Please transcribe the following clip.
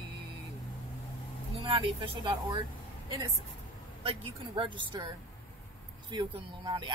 illuminatiofficial.org, and it's like you can register to be within the Illuminati.